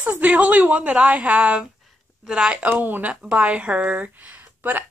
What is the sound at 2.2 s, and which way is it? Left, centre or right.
Speech, centre.